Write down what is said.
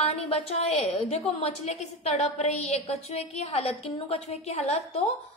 पानी बचाओ, देखो मछली कैसे तड़प रही है, कछुए की हालत, किन्नू कछुए की हालत तो।